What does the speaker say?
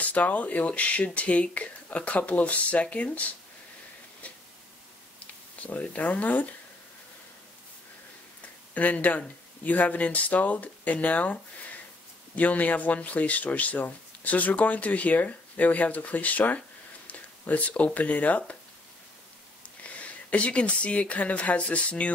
Install. It should take a couple of seconds. So let it download. And then done. You have it installed, and now you only have one Play Store still. So as we're going through here, there we have the Play Store. Let's open it up. As you can see, it kind of has this new